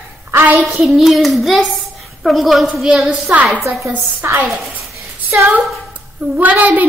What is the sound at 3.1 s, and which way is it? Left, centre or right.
Speech, right.